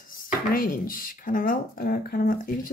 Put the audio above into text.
Strange. Ik ga hem wel eventjes.